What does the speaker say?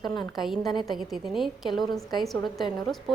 ನಾನು ಕೈಯಿಂದನೇ ತೆಗಿತಿದ್ದೀನಿ. ಕೆಲವರು ಕೈ ಸುಡುತ್ತೆ ಅನ್ನೋರು ಸ್ಪೂನ್.